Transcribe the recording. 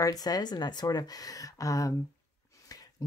Says, and that sort of